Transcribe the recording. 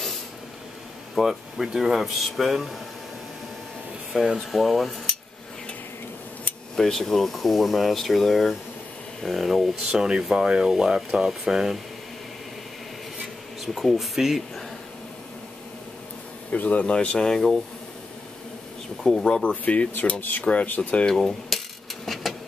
But we do have spin. The fan's blowing. Basic little Cooler Master there. And an old Sony Vaio laptop fan. Some cool feet. Gives it that nice angle. Some cool rubber feet so we don't scratch the table.